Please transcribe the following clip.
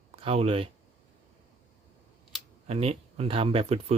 เข้าเลย อันนี้มันทำแบบฝืดๆ